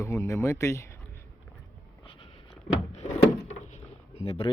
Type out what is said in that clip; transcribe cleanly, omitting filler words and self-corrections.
Двигун не митий, не бритий.